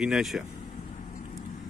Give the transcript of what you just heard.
Guinesie.